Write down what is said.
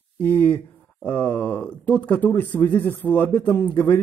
И тот, который свидетельствовал об этом, говорит,